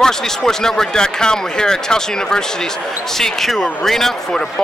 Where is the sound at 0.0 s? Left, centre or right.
Centre.